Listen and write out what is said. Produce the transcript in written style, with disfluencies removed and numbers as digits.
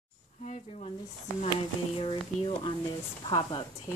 Hi everyone, this is my video review on this pop-up table.